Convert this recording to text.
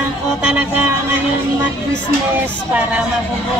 Ko talaga ngayon mag-business para mabubuhay.